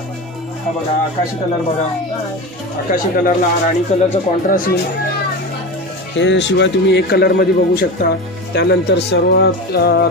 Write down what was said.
हा बघा, आकाशी कलर बघा, आकाशी कलरला हा राणी कलरचा कॉन्ट्रास्ट येईल. हे शिवाय तुम्ही एक कलरमध्ये बघू शकता. त्यानंतर सर्व.